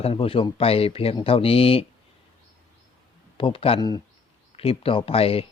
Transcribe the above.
ท่านผู้ชมไปเพียงเท่านี้ พบกันคลิปต่อไป